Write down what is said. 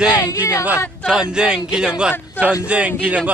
전쟁 기념관, 전쟁 기념관, 전쟁 기념관.